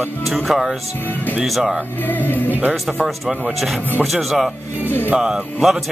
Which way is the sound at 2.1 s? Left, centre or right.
Left.